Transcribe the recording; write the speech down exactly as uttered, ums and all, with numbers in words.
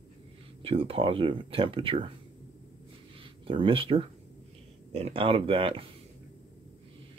to the positive temperature thermistor, and out of that